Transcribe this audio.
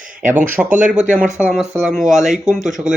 এবং সকলের প্রতি আমার সালাম, আসসালামু আলাইকুম। তো সকলে।